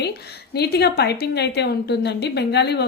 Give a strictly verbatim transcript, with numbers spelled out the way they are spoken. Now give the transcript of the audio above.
నీట్గా పైపింగ్ అయితే ఉంటుందండి. బెంగాలీ.